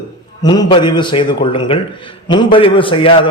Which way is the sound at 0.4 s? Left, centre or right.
Centre.